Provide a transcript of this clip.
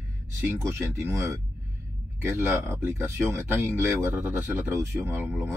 589, que es la aplicación. Está en inglés, voy a tratar de hacer la traducción a lo mejor.